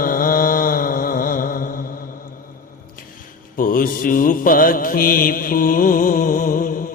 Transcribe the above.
পশু পাখি ফুল।